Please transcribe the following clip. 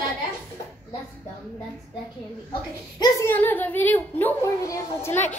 That's dumb. That can't be. Okay, here's the end of the video. No more videos for tonight.